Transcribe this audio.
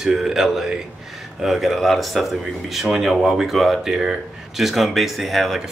To LA. Got a lot of stuff that we're gonna be showing y'all while we go out there. Just gonna basically have like a